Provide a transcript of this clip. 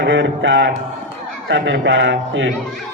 4, Chanderpara 3।